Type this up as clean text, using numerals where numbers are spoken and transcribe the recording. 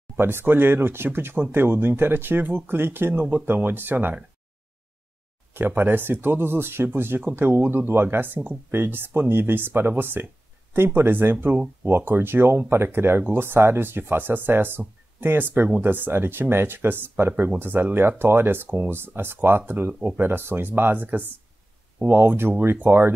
Para escolher o tipo de conteúdo interativo, clique no botão Adicionar, que aparece todos os tipos de conteúdo do H5P disponíveis para você. Tem, por exemplo, o acordeon para criar glossários de fácil acesso, tem as perguntas aritméticas para perguntas aleatórias com as quatro operações básicas, o Audio Recorder.